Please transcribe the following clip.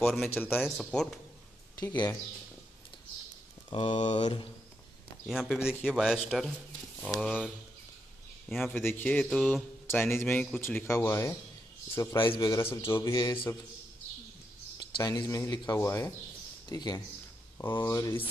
4 में चलता है सपोर्ट, ठीक है। और यहाँ पे भी देखिए बायोस्टार, और यहाँ पे देखिए ये तो चाइनीज़ में ही कुछ लिखा हुआ है, इसका प्राइस वगैरह सब जो भी है सब चाइनीज़ में ही लिखा हुआ है, ठीक है। और इस